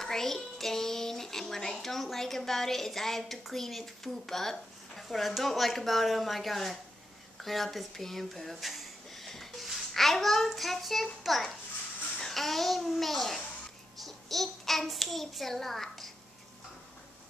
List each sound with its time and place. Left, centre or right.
0.0 s speech: centre
7.4 s a sound: centre
9.9 s a child's voice: centre